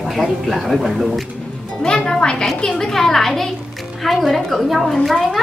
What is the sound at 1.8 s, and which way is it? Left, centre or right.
A woman's voice, centre.